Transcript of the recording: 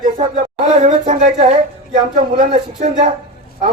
देशातल्या मला एवढंच सांगायचं आहे की आमच्या मुलांना शिक्षण द्या.